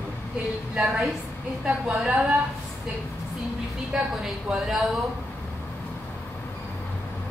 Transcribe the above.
La raíz esta cuadrada se simplifica con el cuadrado.